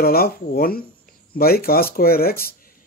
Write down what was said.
Of 1 by cos square x.